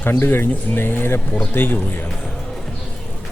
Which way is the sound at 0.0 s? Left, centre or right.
Left.